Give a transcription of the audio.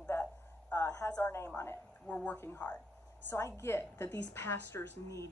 That has our name on it. We're working hard. So I get that these pastors need